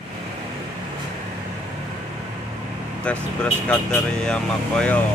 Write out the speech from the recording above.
Tes brush cutter Yamakoyo.